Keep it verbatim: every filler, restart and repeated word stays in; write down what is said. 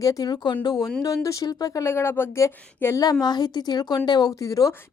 ತಿಳ್ಕೊಂಡು ಒಂದೊಂದು ಶಿಲ್ಪಕಲೆಗಳ ಬಗ್ಗೆ ಎಲ್ಲ ಮಾಹಿತಿ ತಿಳ್ಕೊಂಡೇ ಹೋಗ್ತಿದ್ರು.